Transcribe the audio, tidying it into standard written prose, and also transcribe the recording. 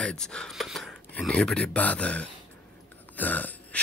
Inhibited by the